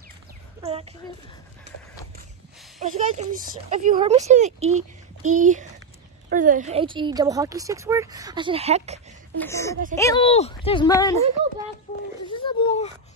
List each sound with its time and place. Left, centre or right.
0.6 s a sound: centre
3.0 s speech: centre
9.4 s speech: centre
12.3 s speech: centre